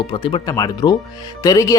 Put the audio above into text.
ಪ್ರತಿಭಟನೆ ಮಾಡಿದ್ರು. ತೆರಿಗೆ.